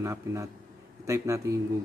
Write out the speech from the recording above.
Hanapin natin, type natin yung Google.